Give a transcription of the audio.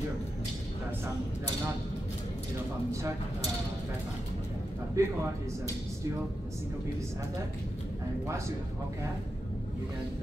There are some, they are not, from Czech background. Okay. But Bitcoin is still the single biggest asset, and once you have OPCAT, you can.